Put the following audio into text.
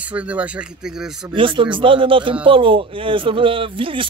Słynny właśnie jaki tygrys sobie nagrywa. Jestem znany na tym polu. Ja jestem w Willi.